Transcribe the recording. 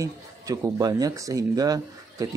Cukup banyak sehingga ketika